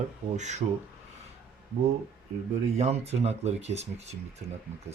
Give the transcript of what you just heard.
O şu. Bu böyle yan tırnakları kesmek için bir tırnak makası.